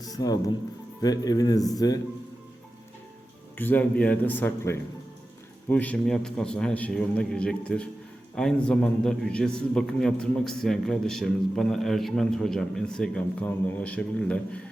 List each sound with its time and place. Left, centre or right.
0.0 s speech: centre
3.6 s a man's voice: centre